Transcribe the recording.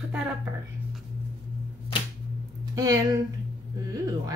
Put that up there. And, ooh, I